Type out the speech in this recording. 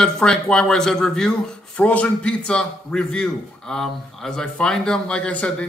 Frank YYZ review, frozen pizza review. As I find them, like I said, they